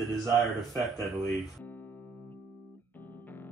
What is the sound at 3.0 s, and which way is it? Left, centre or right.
Music, left.